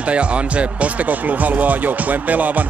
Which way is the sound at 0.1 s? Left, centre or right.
Right.